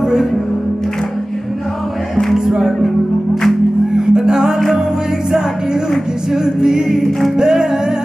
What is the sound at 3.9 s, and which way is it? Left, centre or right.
Music, right.